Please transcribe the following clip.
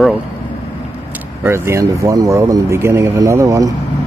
World. Or at the end of one world and the beginning of another one.